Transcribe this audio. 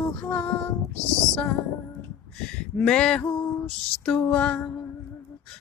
Rauhassa mehustua.